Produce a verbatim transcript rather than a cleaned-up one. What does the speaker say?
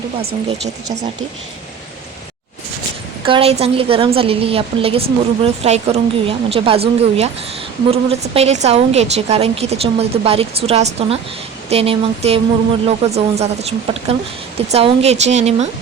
भाजून घ्यायचे. त्याच्यासाठी कढाई चांगली गरम झालेली आहे. आपण लगेच मुरमुरे फ्राय करून घेऊया, म्हणजे भाजून घेऊया. मुरमुरेचं पहिले चावून घ्यायचे, कारण की त्याच्यामध्ये तो बारीक चुरा असतो ना, त्याने मग ते मुरमुरे लवकर जळून जातात. त्याच्यामुळे पटकन ते चावून घ्यायचे आणि मग.